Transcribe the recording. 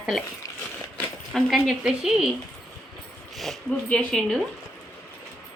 అసలే. అందుకని చెప్పేసి బుక్ చేసిండు.